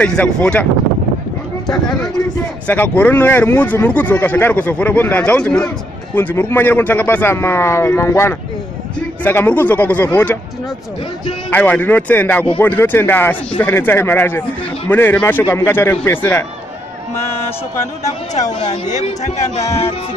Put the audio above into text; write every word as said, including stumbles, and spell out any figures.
Kuvhota. Saka gore rinouya rimudzi muri kudzoka zvakare kuzovhota, because ndanzwa kunzi muri- kunzi muri kumanyira kunotanga basa ma- mangwana. Saka muri kudzoka kuzovhota? Tinodzoka. Aiwa, ndinotenda gogo, ndinotenda Sanetsai Marashe. Mune here mashoko amungataura ekupedzisira? Mashoko andinoda kutaura ndeyekutanga.